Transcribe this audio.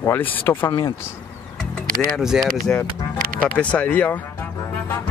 Olha esses estofamentos. 0, 0, 0. Tapeçaria, ó.